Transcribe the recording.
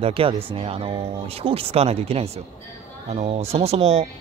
だけはですね、飛行機使わないといけないんですよ。そもそも。